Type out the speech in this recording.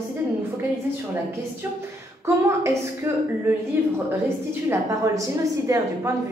Décidé de nous focaliser sur la question: comment est-ce que le livre restitue la parole génocidaire du point de vue